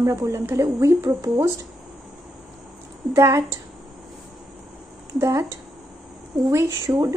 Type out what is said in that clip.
আমরা বললাম, তাহলে we proposed that we should.